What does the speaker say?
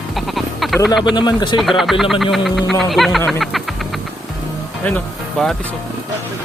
Pero laban naman kasi gravel naman yung mga gulong namin. Ayun o, batis oh.